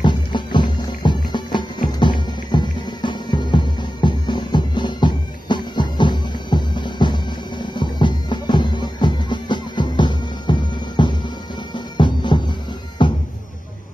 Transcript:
(no speech)